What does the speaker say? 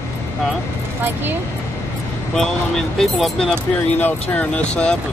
Huh? Like you? Well, I mean, people have been up here, you know, tearing this up.